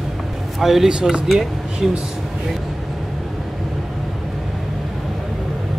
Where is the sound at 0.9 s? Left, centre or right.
Centre.